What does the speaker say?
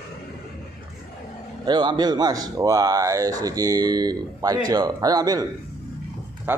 Ayo ambil, Mas. Wah, iki Paijo. Ayo ambil.